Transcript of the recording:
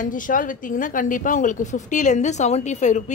5 shawl விற்றீங்கன்னா கண்டிப்பாக உங்களுக்கு 50லேருந்து 75 rupees.